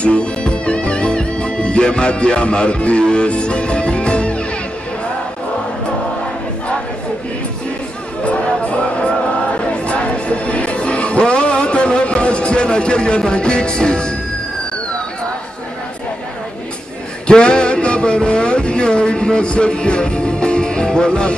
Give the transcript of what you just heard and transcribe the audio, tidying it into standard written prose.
Σου γεμάτη αμαρτίες. Όταν πας ξένα χέρια να αγγίξεις και τα βράδια ύπνος σε πιάνει πολλά.